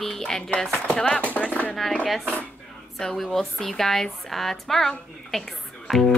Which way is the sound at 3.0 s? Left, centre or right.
Centre.